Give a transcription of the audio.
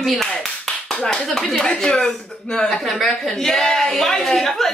Me like there's a video like this, no, like an American. Yeah, YG. I feel like.